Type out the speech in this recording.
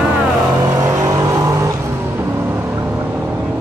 (no speech)